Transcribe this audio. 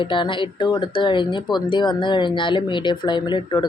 ഇട്ട് കൊടുത്ത് കഴിഞ്ഞ് പൊന്തി വന്നു കഴിഞ്ഞാൽ മീഡിയം ഫ്ലെയിമിൽ ഇട്ട് കൊടുക്കുക.